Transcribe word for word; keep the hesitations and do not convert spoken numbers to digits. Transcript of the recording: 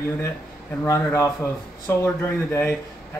Unit and run it off of solar during the day. At